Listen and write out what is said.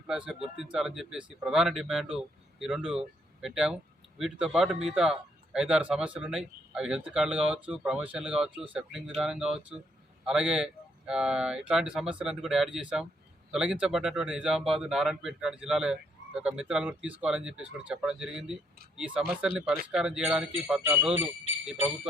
ఎంప్లాయీస్గా గుర్తించాలని చెప్పేసి ప్రధాన డిమాండ్ ఈ రెండు పెట్టాము. వీటితో పాటు మిగతా 5-6 సమస్యలు ఉన్నాయి. అవి హెల్త్ కార్డులు కావచ్చు, ప్రమోషన్లు కావచ్చు, సెటిలింగ్ విధానం కావచ్చు, అలాగే ఇట్లాంటి సమస్యలన్నీ కూడా యాడ్ చేశాం. తొలగించబడ్డటువంటి నిజామాబాద్, నారాయణపేట లాంటి జిల్లాల యొక్క మిత్రాలు కూడా తీసుకోవాలని చెప్పేసి కూడా చెప్పడం జరిగింది. ఈ సమస్యల్ని పరిష్కారం చేయడానికి 14 రోజులు ఈ ప్రభుత్వం.